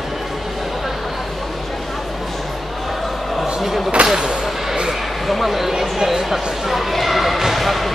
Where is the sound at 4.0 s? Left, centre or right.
Right.